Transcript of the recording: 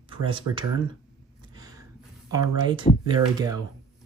Press return. All right, there we go.